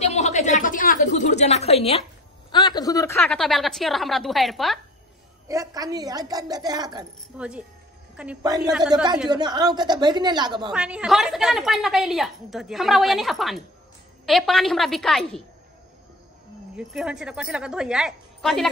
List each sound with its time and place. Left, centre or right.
0.0 s a woman's voice: left
3.2 s a woman's voice: centre
5.5 s a woman's voice: centre
7.3 s a woman's voice: centre
8.7 s a woman's voice: centre
9.3 s a woman's voice: centre
10.7 s a woman's voice: centre
16.7 s a woman's voice: centre